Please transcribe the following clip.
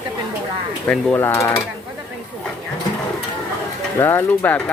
จะเป็นโบราณ เป็นโบราณ กันก็จะเป็นสูตรอย่างเงี้ย แล้วรูปแบบ